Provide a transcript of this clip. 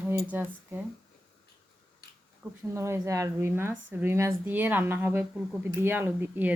হয়েছে আজকে, খুব সুন্দর হয়েছে। আর রুই মাছ দিয়ে রান্না হবে, ফুলকপি দিয়ে আলু দিয়ে।